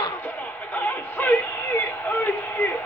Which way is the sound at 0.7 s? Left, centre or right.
Left.